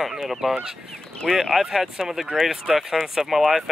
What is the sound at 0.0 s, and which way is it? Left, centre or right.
Speech, centre.